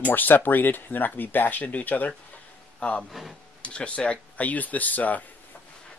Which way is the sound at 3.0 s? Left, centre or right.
Centre.